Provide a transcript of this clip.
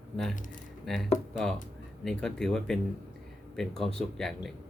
นะก็นี่ก็ถือว่าเป็นความสุขอย่างหนึ่ง